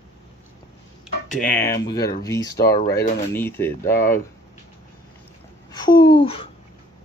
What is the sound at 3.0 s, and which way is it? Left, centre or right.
Speech, centre.